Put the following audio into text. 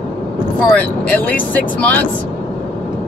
For at least 6 months.